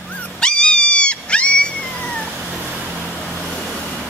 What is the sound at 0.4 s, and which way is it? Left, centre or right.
Cat, centre.